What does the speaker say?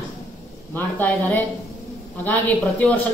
ಮಾಡ್ತಾ ಇದ್ದಾರೆ. ಹಾಗಾಗಿ ಪ್ರತಿ ವರ್ಷ.